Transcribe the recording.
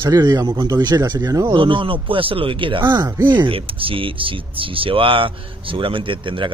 Salir, digamos, con Tobillera sería, ¿no? No, puede hacer lo que quiera. Ah, bien. Si se va, seguramente tendrá que